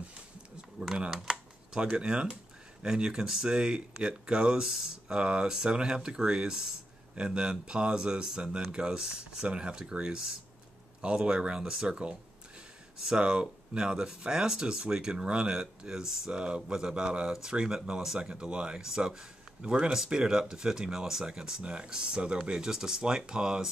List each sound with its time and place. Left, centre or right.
1.3 s computer keyboard: centre
2.0 s speech: centre